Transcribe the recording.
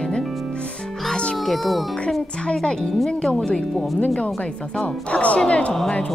아쉽게도 큰 차이가 있는 경우도 있고 없는 경우가 있어서 확신을 정말